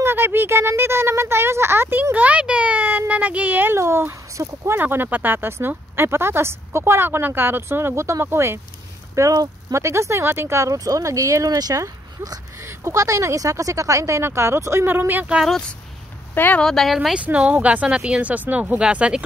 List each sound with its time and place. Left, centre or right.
0.0 s speech: right
3.7 s speech: right
4.7 s speech: right
10.7 s speech: right
12.5 s speech: right
16.6 s speech: centre
17.1 s speech: centre